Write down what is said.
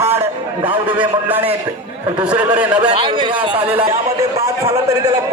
गावदेवी मुंडाणे, तर दुसरीकडे नव्याने इतिहास आलेला. यामध्ये बाद झाला तरी त्याला.